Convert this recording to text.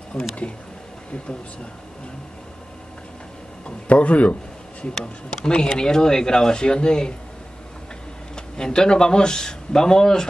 Un momentico. ¿Qué pausa? Pauso yo. Sí, pausa. Un ingeniero de grabación de... Entonces nos vamos.